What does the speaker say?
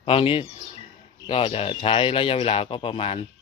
ห้องนี้ ก็จะใช้ระยะเวลาก็ประมาณ